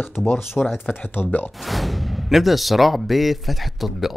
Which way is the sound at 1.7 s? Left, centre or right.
Centre.